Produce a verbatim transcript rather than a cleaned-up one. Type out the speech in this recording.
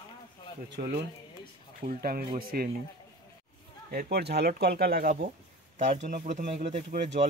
তো চলুন ফুলটা আমি বসিয়ে নিই। এরপর ঝালট কলকা লাগাবো, তার জন্য প্রথমে এগুলোতে একটু করে জল।